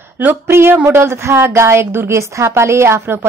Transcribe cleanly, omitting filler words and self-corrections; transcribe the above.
लोकप्रिय मोडल तथा गायक दुर्गेश थापाले आफ्नो।